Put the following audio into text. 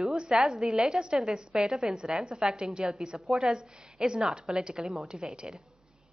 Says the latest in this spate of incidents affecting JLP supporters is not politically motivated.